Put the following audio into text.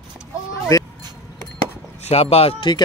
शाबाश, ठीक है।